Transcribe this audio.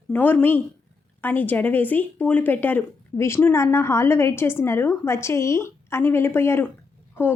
నోర్మి అని జడవేసి పూలు పెట్టారు. విష్ణు నాన్న హాల్లో వెయిట్ చేస్తున్నారు, వచ్చేయి అని వెళ్ళిపోయారు. హో.